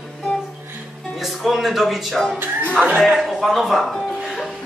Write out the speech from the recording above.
Nieskłonny do bicia, ale opanowany.